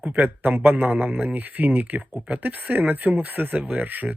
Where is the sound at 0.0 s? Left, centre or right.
Right.